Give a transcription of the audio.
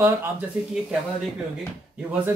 पर आप जैसे कि ये कैमरा देख रहे होंगे, ये वजन।